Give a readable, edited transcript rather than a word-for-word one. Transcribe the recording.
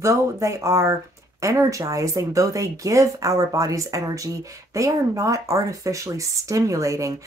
Though they are energizing, though they give our bodies energy, they are not artificially stimulating.